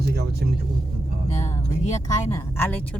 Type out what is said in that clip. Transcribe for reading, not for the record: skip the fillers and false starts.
Sich aber ziemlich unten parken. Ja, hier keiner. Alle schon.